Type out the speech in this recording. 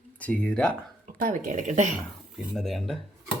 ചീര. പാവയ്ക്ക എടുക്കട്ടെ. പിന്നെ ദേണ്ട